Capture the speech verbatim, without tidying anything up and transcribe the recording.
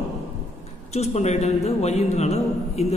Choose பண்ணுற item வந்து ஒய்ன்றனால இந்த.